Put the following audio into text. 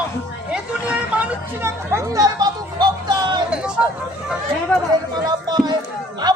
এ দুনিয়ায় মানুষ ছিল খবদায় বাবু, খবদায়। হ্যাঁ বাবা। মালা পায়।